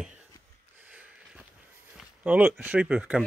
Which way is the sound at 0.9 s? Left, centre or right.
Right.